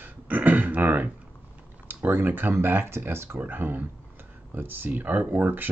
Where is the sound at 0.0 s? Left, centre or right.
Right.